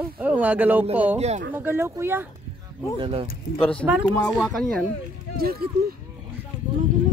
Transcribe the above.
Ay, gumagalaw pa oh. Magalaw, kuya. Gumagalaw. Para sa Kumawa ka niyan. Jacket mo. Magalaw.